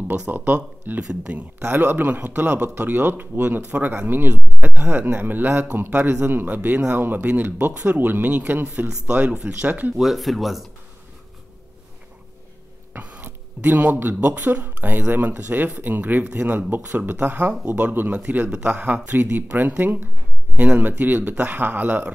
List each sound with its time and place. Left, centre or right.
0.3 s a man's voice: right
1.0 s speech: centre
1.7 s a man's voice: right
5.9 s a man's voice: right
8.6 s speech: centre
9.9 s speech: centre
13.0 s a sound: right
14.5 s a man's voice: right